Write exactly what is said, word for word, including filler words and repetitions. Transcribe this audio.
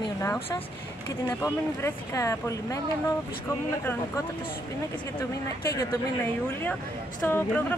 Νάουσας και την επόμενη βρέθηκα απολυμμένη, ενώ βρισκόμουν κανονικότατα στους πίνακες για το μήνα και για το μήνα Ιούλιο στο πρόγραμμα.